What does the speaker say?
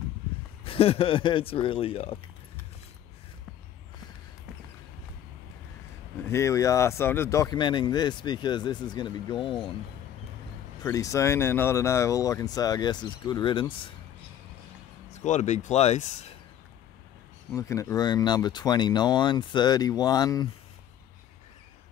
It's really yuck. Here we are. So I'm just documenting this because this is going to be gone pretty soon, and I don't know, all I can say I guess is good riddance. It's quite a big place. I'm looking at room number 29, 31.